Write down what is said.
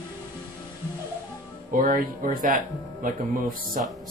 Or is that like a move